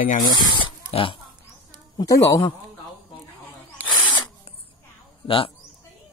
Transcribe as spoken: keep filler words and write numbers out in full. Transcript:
Nhau nữa. À. Tới bộ không? Đó.